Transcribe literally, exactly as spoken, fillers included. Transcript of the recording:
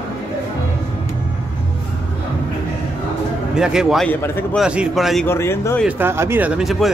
Mira qué guay, ¿eh? Parece que puedas ir por allí corriendo y está... Ah, mira, también se puede.